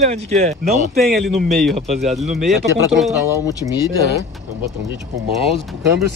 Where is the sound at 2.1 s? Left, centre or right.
Centre.